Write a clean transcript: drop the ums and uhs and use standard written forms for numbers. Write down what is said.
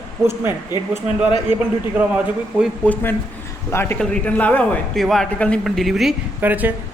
Postman, હેડ postman દ્વારા એ પણ duty કરવામાં આવે છે. કોઈ postman article return લાવ્યા હોય તો એવા આર્ટિકલની પણ ડિલિવરી કરે છે.